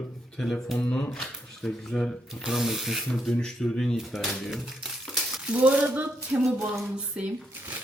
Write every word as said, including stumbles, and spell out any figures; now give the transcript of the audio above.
Telefonunu işte güzel fotoğraf makinesine dönüştürdüğünü iddia ediyor. Bu arada Temu bağımlısıyım.